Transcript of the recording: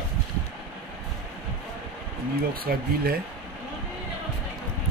We box का bill है।